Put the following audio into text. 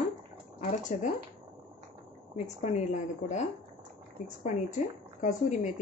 அரைச்சதை mix பண்ணிடலாம். இது கூட மிக்ஸ் பண்ணிவிட்டு கசூரி மேத்தி.